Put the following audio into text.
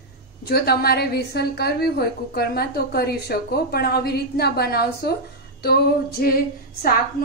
જો તમારે વિસલ કરવી હોય કુકરમાં તો કરી શકો, પણ આવી રીતના બનાવશો તો જે શાકનો